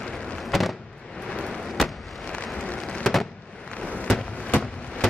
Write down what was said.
(no speech)